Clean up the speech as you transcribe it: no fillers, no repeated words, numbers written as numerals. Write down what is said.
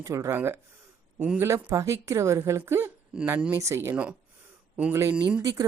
சொல்கிறாங்க. உங்களை பகைக்கிறவர்களுக்கு நன்மை செய்யணும், உங்களை நிந்திக்கிற.